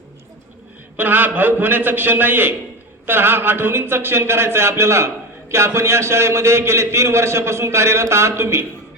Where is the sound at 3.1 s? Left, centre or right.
Right.